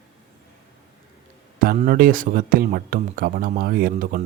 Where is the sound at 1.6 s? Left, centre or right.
Right.